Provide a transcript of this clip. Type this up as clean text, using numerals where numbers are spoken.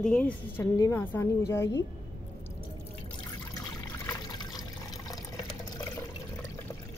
दिए, इससे चलने में आसानी हो जाएगी।